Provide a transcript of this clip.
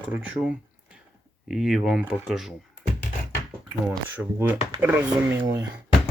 Кручу і вам покажу. От, щоб ви розуміли.